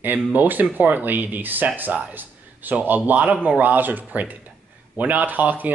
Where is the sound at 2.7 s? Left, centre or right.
Right.